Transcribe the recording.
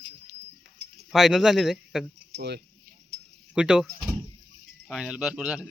Final झालेलं आहे का? होय. कुठं? फायनल भरपूर झाले.